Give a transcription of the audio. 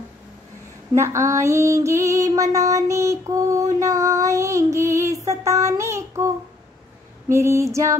न आएंगे मनाने को, न आएंगे सताने को, मेरी जान।